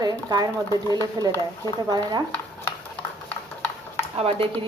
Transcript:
গায়ের মধ্যে ঢেলে ফেলে দেয়, খেতে পারে না। আবার দেখি।